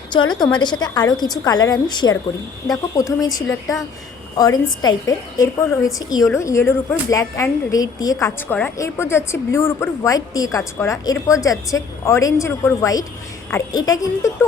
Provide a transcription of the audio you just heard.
চলো তোমাদের সাথে আরও কিছু কালার আমি শেয়ার করি। দেখো, প্রথমেই ছিল একটা অরেঞ্জ টাইপের, এরপর রয়েছে ইয়েলো, ইয়েলোর উপর black and red দিয়ে কাজ করা, এরপর যাচ্ছে ব্লুর উপর হোয়াইট দিয়ে কাজ করা, এরপর যাচ্ছে অরেঞ্জের উপর হোয়াইট, আর এটা কিন্তু একটু